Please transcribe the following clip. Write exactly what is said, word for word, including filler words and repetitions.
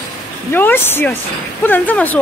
よしよし，不能这么说。